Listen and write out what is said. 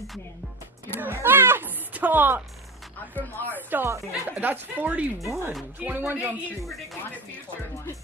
Ah, stop. I'm from Mars. Stop. That's 41. 21 Jump Street. He's predicting the future.